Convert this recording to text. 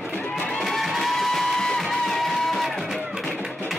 (no speech)